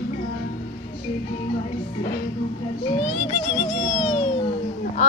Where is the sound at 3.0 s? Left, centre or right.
Left.